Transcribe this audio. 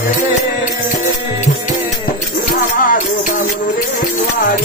నామారూపములు లేనివాడే.